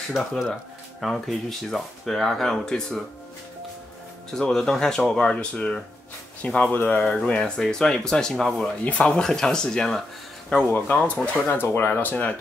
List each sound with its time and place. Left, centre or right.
0.2 s speech: centre
4.3 s speech: centre
8.8 s speech: centre
10.5 s speech: centre
11.4 s speech: left